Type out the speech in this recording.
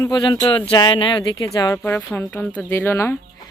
পর্যন্ত যায় না, ওদিকে যাওয়ার পরে ফোন টোন তো দিল না।